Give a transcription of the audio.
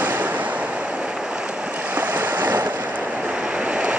(no speech)